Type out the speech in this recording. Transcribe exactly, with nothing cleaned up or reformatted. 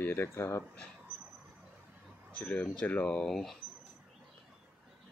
นะครับ เฉลิมฉลอง